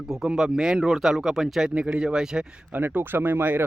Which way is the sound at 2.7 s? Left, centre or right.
Right.